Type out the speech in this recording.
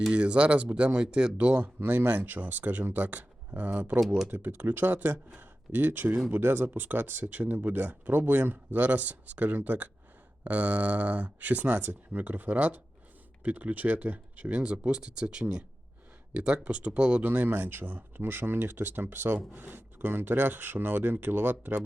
І зараз будемо йти до найменшого, скажімо так, пробувати підключати. І чи він буде запускатися, чи не буде. Пробуємо зараз, скажімо так, 16 мікрофарад підключити, чи він запуститься, чи ні. І так поступово до найменшого. Тому що мені хтось там писав в коментарях, що на 1 кВт треба.